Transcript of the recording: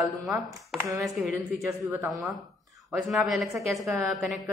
दूंगा, उसमें मैं इसके हिडन फीचर्स भी बताऊंगा। और इसमें आप एलेक्सा कैसे कनेक्ट।